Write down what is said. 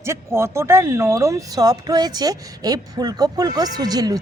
যে কতটা নরম সফট হয়েছে এই ফুলকো ফুলকো সুজির লুচি।